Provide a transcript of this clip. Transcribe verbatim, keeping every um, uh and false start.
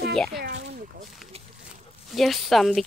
Yeah. Just some.